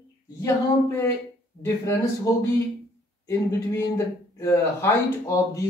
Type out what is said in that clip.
यहाँ पे डिफरेंस होगी in between the height of these।